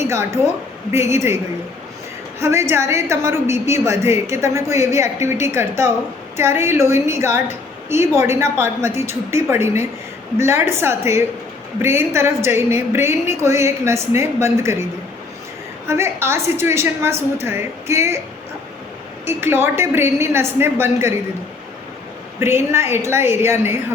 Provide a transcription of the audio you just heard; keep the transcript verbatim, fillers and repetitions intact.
ગાંઠો ભેગી થઈ ગઈ હોય. હવે જ્યારે તમારું બીપી વધે કે તમે કોઈ એવી એક્ટિવિટી કરતા હો, ત્યારે એ લોહીની ગાંઠ એ બોડીના પાર્ટમાંથી છૂટી પડીને બ્લડ સાથે બ્રેન તરફ જઈને બ્રેનની કોઈ એક નસને બંધ કરી દે. હવે આ સિચ્યુએશનમાં શું થાય કે એ ક્લોટે બ્રેનની નસને બંધ કરી દીધું, બ્રેનના એટલા એરિયાને.